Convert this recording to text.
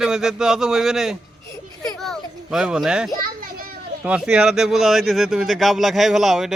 মধ্যে তো হজম হইবে না, হইব না। তোমার চেহারা দিয়ে বোঝা যাইতেছে তুমি যে গাবলা খাই ফেলাও, এটা।